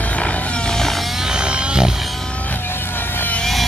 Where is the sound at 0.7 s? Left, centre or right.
Centre.